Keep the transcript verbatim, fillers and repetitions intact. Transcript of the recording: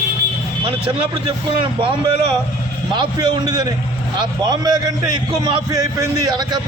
మన చిన్నప్పుడు చెప్పుకున్నాను, బాంబేలో మాఫియా ఉండేదని. ఆ బాంబే కంటే ఎక్కువ మాఫియా అయిపోయింది అనకాపల్లి.